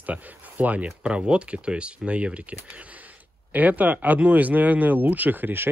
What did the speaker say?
В плане проводки, то есть на еврике, это одно из, наверное, лучших решений.